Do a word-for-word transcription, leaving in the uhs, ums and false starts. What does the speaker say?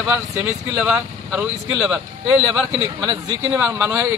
Labour, semi skill labour আৰু skill labour, এই লেবাৰখিনিক মানে যিখিনি মানুহে।